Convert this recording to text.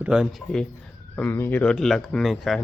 છે. મમ્મી રોટલા કરી નાખ્યા.